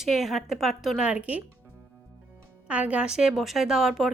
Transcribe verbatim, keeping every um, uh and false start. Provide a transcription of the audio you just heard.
সে হাঁটতে পারতো না আর কি। আর ঘাসে বসায় দেওয়ার পর।